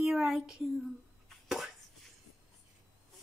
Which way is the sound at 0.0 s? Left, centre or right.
Centre.